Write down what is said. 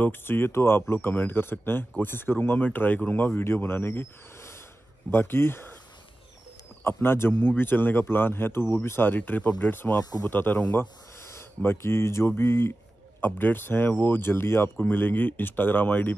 Vlogs चाहिए तो आप लोग कमेंट कर सकते हैं, कोशिश करूँगा, मैं ट्राई करूँगा वीडियो बनाने की। बाकी अपना जम्मू भी चलने का प्लान है तो वो भी सारी ट्रिप अपडेट्स मैं आपको बताता रहूँगा। बाकी जो भी अपडेट्स हैं वो जल्दी आपको मिलेंगी इंस्टाग्राम आईडी।